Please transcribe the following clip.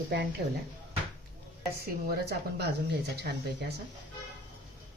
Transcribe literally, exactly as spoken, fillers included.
Pan ठेवला, सिमवरच आपण भाजून घ्यायचा छानपैकी असा.